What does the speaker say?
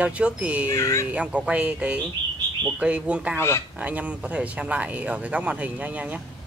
Trước thì em có quay một cây vuông cao rồi, anh em có thể xem lại ở cái góc màn hình nha anh em nhé.